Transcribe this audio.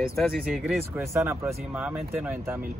Estas Sissigris cuestan aproximadamente 90.000.